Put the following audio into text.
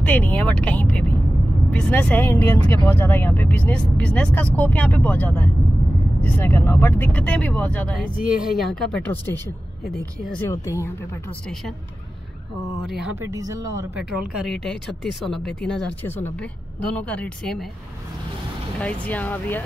नहीं है बट कहीं पे भी बिजनेस है इंडियंस के बहुत ज़्यादा। यहाँ पे बिजनेस का स्कोप यहाँ पे बहुत ज़्यादा है जिसने करना हो, बट दिक्कतें भी बहुत ज़्यादा है। ये है यहाँ का पेट्रोल स्टेशन, ये देखिए ऐसे होते हैं यहाँ पे पेट्रोल स्टेशन। और यहाँ पे डीजल और पेट्रोल का रेट है 3690, 3690, दोनों का रेट सेम है। गाइस यहाँ अभी।